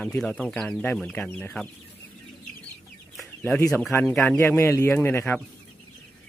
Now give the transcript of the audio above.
ามที่เราต้องการได้เหมือนกันนะครับ แล้วที่สำคัญการแยกแม่เลี้ยงเนี่ยนะครับ